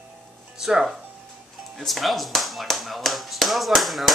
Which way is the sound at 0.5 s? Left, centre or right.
Centre.